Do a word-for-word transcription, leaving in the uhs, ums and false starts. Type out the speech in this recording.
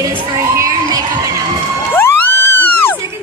For hair, makeup, and outfit. And for second.